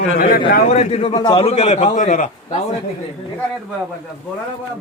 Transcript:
Tower आहे तिथे मला. चालू केलंय, फक्त धरा. टावर आहे तिकडे. हे काय नाही, बोलायला.